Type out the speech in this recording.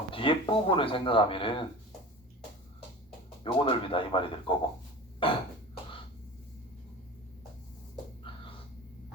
뒤에 부분을 생각하면은 요거 넓이다 이 말이 될 거고.